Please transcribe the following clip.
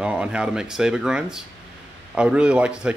On how to make saber grinds. I would really like to take